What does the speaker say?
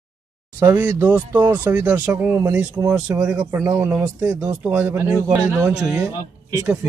सभी दोस्तों और सभी दर्शकों को मनीष कुमार शिवहरे का प्रणाम और नमस्ते। दोस्तों आज अपन न्यू गाड़ी लॉन्च हुई है, उसके।